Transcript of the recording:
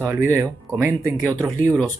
El video, comenten qué otros libros.